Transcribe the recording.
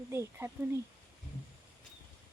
દેખાતું નહીં.